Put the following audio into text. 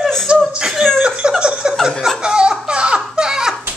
It's so cute.